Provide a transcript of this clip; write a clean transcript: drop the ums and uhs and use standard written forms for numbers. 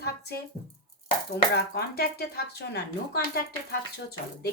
থাকছে, তোমরা কন্ট্যাক্টে থাকছো না নো কন্ট্যাক্টে থাকছো, চলো।